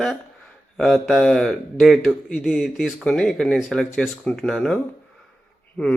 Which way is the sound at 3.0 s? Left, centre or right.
Centre.